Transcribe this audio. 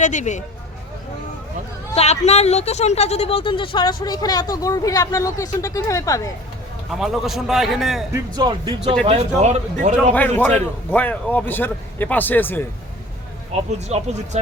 দিবে। তো আপনার লোকেশনটা যদি বলতেন যে সরাসরি এখানে এত গরুর ভিড়ে আপনার লোকেশনটা কিভাবে পাবে? আমার লোকেশনটা এখানে ডিপজল ভাইয়ের ঘর, ডিপজল ভাইয়ের ঘরের অফিসের এ পাশে এসে। অপোজিট।